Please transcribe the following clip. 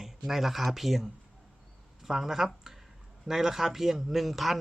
ในราคาเพียง ฟังนะครับ ในราคาเพียง